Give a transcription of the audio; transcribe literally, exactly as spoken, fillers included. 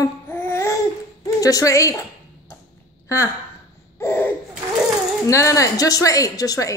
Joshua, eat. Huh? No, no, no. Joshua, eat. Joshua, eat.